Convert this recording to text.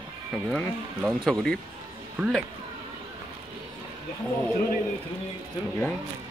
여기는 런처 그립 블랙. 여기는.